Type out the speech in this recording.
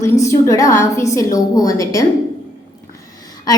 இன்ஸ்டியூட்டோட official logo வந்துட்டு.